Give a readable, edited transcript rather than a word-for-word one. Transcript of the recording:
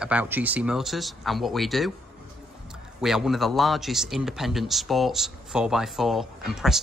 About GC Motors and what we do. We are one of the largest independent sports 4x4 and press.